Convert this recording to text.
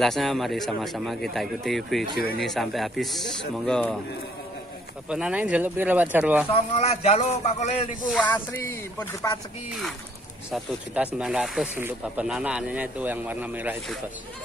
Jelasnya mari sama-sama kita ikuti video ini sampai habis. Monggo. Babon anak ini jaluk piro, Pak Jarwo? 19 jaluk, Pak Kolil, niku asli pun dipaceki. 1.900.000 untuk babon anak, anaknya itu yang warna merah itu, Bos.